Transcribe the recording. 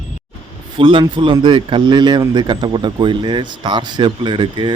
Full and full வந்து கல்லிலே வந்து கட்டப்பட்ட கோயில், ஸ்டார் ஷேப்பில் இருக்குது.